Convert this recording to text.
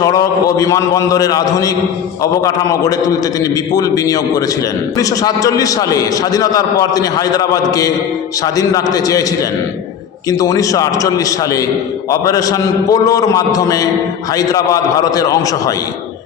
সড়ক ও বিমানবন্দরের আধুনিক অবকাঠামো গড়ে তুলতে তিনি বিপুল বিনিয়োগ করেছিলেন। 1947 সালে স্বাধীনতার পর তিনি হায়দ্রাবাদকে স্বাধীন রাখতে চেয়েছিলেন, কিন্তু 1948 সালে অপারেশন পোলোর মাধ্যমে হায়দ্রাবাদ ভারতের অংশ হয়।